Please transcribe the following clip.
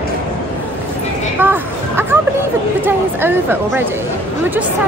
I can't believe it, the day is over already. We were just